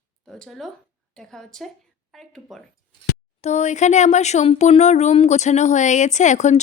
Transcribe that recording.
তো চলো, দেখা হচ্ছে আর একটু পর। তো এখানে আমার সম্পূর্ণ রুম গোছানো হয়ে গেছে। এখন।